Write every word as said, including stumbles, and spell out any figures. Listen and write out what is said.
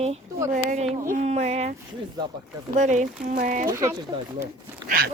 Бери, ме. Чуєш запах кози? Бери, ме. Не хочеш дати? Ну.